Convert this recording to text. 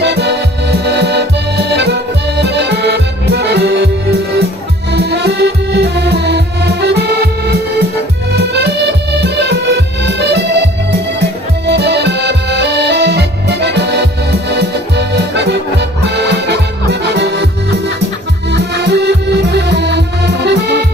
(no speech)